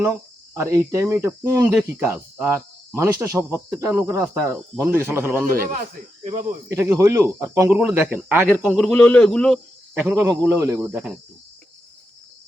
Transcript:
আর এই টাইমে এটা কোন দেখি কাজ, আর মানুষটা সব প্রত্যেকটা লোকের রাস্তা বন্ধ হয়ে গেছে, চলাচল বন্ধ হয়ে গেছে। এটা কি হইলো? আর কঙ্করগুলো দেখেন, আগের কঙ্করগুলো হলো এগুলো, এখনকার কঙ্করগুলো হলো এগুলো, দেখেন একটু।